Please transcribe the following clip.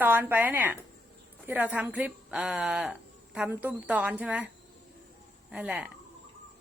ตอนไปเนี่ย ที่เราทำคลิป ทำตุ้มตอนใช่ไหม นั่นแหละ